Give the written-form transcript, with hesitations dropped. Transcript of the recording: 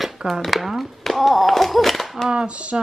Ca, da. Așa.